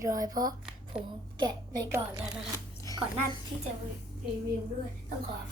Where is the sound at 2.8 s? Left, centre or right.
Centre.